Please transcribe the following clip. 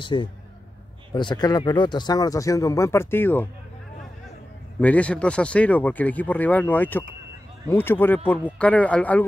Para sacar la pelota, Zángano está haciendo un buen partido. Merece el 2-0 porque el equipo rival no ha hecho mucho por buscar algo.